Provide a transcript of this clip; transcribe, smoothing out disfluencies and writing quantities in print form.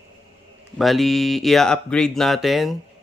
Bali, i-upgrade natin.